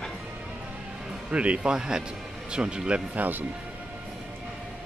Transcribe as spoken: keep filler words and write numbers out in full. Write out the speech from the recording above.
Really, if I had two hundred eleven thousand,